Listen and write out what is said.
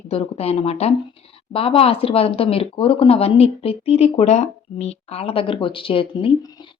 దొరుకుతాయన్నమాట. బాబా ఆశీర్వాదంతో మీరు కోరుకున్నవన్నీ ప్రతిదీ కూడా మీ కాళ్ళ దగ్గరకు వచ్చి చేరుతుంది.